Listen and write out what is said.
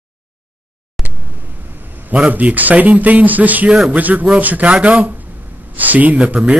One of the exciting things this year at Wizard World Chicago? Seeing the premiere.